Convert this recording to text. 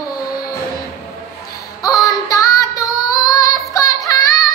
អូនទទួលស្គាល់ថា។